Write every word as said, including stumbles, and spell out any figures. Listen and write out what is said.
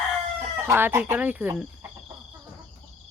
พระอาทิตย์กำลังขึ้น